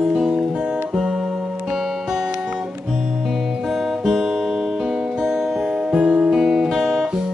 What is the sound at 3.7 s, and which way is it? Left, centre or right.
Music, centre.